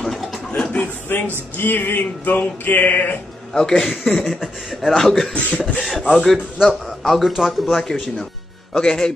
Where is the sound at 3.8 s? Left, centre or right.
Centre.